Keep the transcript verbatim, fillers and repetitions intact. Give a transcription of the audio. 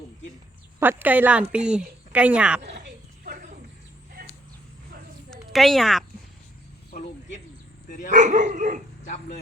ผัดไก่ล้านปี ไก่หยาบ ไก่หยาบ พอลุงกินเตือเดียว จำเลย.